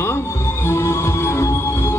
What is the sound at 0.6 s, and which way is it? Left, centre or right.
Music, left.